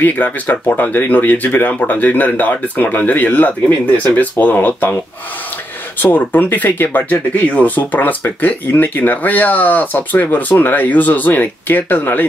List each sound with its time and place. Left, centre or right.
0.0 s speech: left
5.9 s speech: left